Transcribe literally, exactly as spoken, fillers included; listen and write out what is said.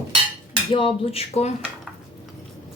Яблучко.